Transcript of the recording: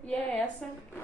E é essa.